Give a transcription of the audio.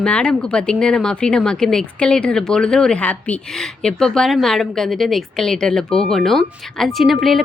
மேடம்க்கு பார்த்திங்கன்னா நம்ம அஃப்ரீன் அம்மாவுக்கு இந்த எக்ஸ்கலேட்டரில் போகிறது ஒரு ஹாப்பி. எப்போ பாரு மேடம்க்கு வந்துட்டு இந்த எக்ஸ்கலேட்டரில் போகணும். அது சின்ன பிள்ளையில.